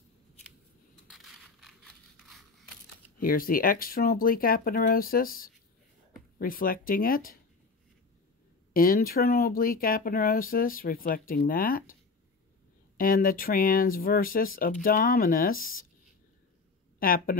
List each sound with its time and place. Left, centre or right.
1.0 s a sound: centre
3.2 s speech: left
8.7 s speech: left
17.0 s speech: left